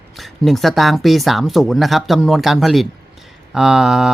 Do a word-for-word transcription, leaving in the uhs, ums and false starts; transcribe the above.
หนึ่งสตางค์ปี สามสิบ นะครับจำนวนการผลิต